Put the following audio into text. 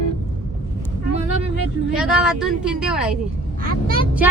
मला माहित नाही. त्या गावात दोन तीन देवळ आहे.